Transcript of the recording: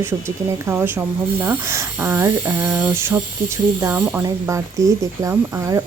সবজি কিনে খাওয়া সম্ভব না। আর সব কিছুরই দাম অনেক বাড়তি দেখলাম। আর।